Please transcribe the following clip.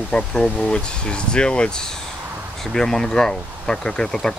Попробовать сделать себе мангал, так как это такой.